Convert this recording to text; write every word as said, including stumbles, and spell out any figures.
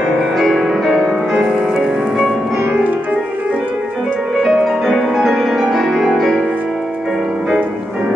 (no speech)